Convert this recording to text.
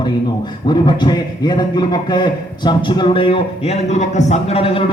പറയുന്നു. ഒരുപക്ഷെ ഏതെങ്കിലുമൊക്കെ ചർച്ചുകളുടെയോ ഏതെങ്കിലുമൊക്കെ സംഘടനകളുടെയോ.